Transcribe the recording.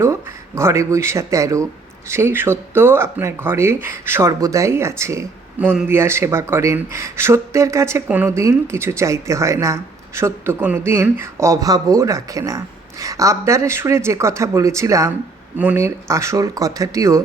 ঘরে বৈশা 13। সেই সত্য আপনার ঘরে সর্বদাই আছে। মন দিয়া সেবা করেন। সত্যের কাছে কোনো দিন কিছু চাইতে হয় না, সত্য কোনো দিন অভাবও রাখে না। আবদারের সুরে যে কথা বলেছিলাম, মনের আসল কথাটিও।